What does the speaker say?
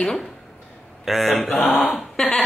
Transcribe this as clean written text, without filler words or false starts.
And